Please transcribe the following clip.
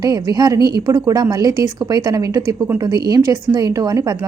విహారిని ఇప్పుడు కూడా మళ్ళీ తీసుకుపోయి తన వింటూ తిప్పుకుంటుంది, ఏం చేస్తుందో ఏంటో అని పద్మ.